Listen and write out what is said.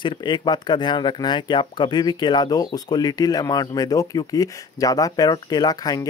सिर्फ एक बात का ध्यान रखना है कि आप कभी भी केला दो उसको लिटिल अमाउंट में दो, क्योंकि ज़्यादा पैरोट केला खाएंगे।